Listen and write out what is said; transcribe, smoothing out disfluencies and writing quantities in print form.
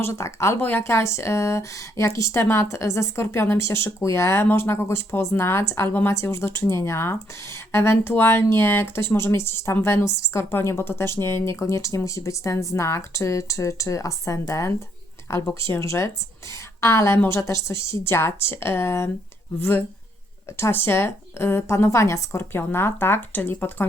Może tak, albo jakiś temat ze skorpionem się szykuje, można kogoś poznać, albo macie już do czynienia. Ewentualnie ktoś może mieć gdzieś tam Wenus w skorpionie, bo to też niekoniecznie musi być ten znak, czy ascendent, albo księżyc, ale może też coś się dziać w czasie panowania skorpiona, tak? Czyli pod koniec.